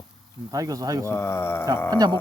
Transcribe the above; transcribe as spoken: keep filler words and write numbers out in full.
음, 다 익었어, 다 익었어. 와. 자, 한 잔 먹.